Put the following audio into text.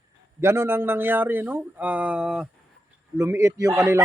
Ganon ang nangyari, no? Lumiit yung kanilang